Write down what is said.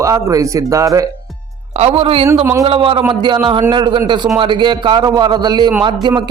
ಆಗ್ರಹಿಸಿದ್ದಾರೆ. ಅವರು ಇಂದು ಮಂಗಳವಾರ ಮಧ್ಯಾಹ್ನ 12 ಗಂಟೆ ಸುಮಾರಿಗೆ ಕಾರವಾರದಲ್ಲಿ ಮಾಧ್ಯಮಕ್ಕೆ.